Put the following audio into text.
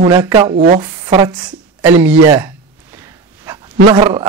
هناك وفرة المياه. نهر.